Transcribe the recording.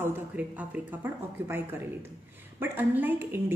South Africa પણ occupy કરી લીધું. But unlike India.